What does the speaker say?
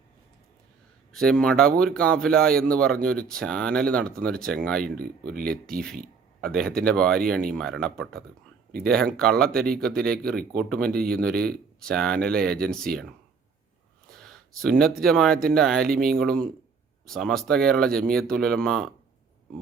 പക്ഷേ മടവൂർ കാഫില എന്ന് പറഞ്ഞൊരു ചാനൽ നടത്തുന്നൊരു ചെങ്ങായിണ്ട്, ഒരു ലത്തീഫി. അദ്ദേഹത്തിന്റെ ഭാര്യയാണ് ഈ മരണപ്പെട്ടത്. ഇദ്ദേഹം കള്ളത്തരീക്കത്തിലേക്ക് റിക്രൂട്ട്മെൻറ്റ് ചെയ്യുന്നൊരു ചാനൽ ഏജൻസിയാണ്. സുന്നത്ത് ജമാഅത്തിന്റെ ആലിമീങ്ങളും സമസ്ത കേരള ജംഇയ്യത്തുൽ ഉലമ.